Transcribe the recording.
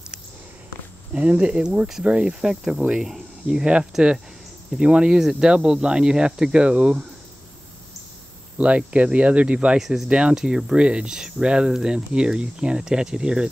And it works very effectively. You have to, if you want to use it doubled line, you have to go like the other devices down to your bridge rather than here. You can't attach it here.